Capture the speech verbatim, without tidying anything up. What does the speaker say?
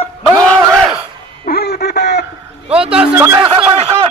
No rest! We demand Total separation!